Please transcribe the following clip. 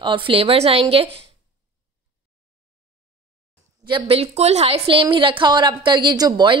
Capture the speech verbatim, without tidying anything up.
और फ्लेवर्स आएंगे। जब बिल्कुल हाई फ्लेम ही रखा और आपका ये जो बॉयल।